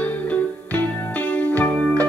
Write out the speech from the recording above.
(no speech)